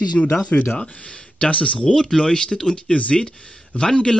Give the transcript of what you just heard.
Nur dafür da, dass es rot leuchtet und ihr seht, wann geladen.